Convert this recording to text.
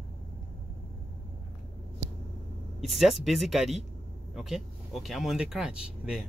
It's just basically, okay, I'm on the clutch there.